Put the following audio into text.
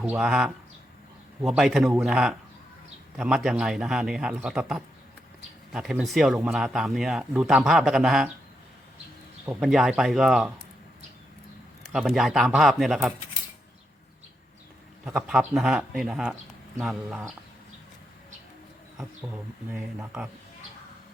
หัวฮะ หัวใบธนูนะฮะ จะมัดยังไงนะฮะนี่ฮะเราก็ตัดให้มันเสี้ยวลงมานะตามนี้ฮะดูตามภาพแล้วกันนะฮะ ผมบรรยายไปก็ บรรยายตามภาพเนี่ยแหละครับ แล้วก็พับนะฮะนี่นะฮะนั่นละ ครับผมนี่นะครับ